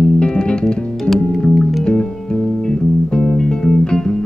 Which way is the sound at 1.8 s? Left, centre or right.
Left.